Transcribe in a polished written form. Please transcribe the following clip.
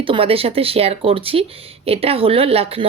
তোমাদের সাথে শেয়ার করছি। এটা হলো লখনউ।